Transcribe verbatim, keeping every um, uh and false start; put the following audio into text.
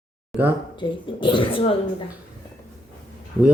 저희 수학입니다.